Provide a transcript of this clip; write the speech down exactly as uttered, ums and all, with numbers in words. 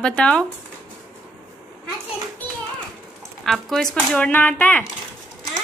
बताओ। हाँ, चलती है। आपको इसको जोड़ना आता है? हाँ।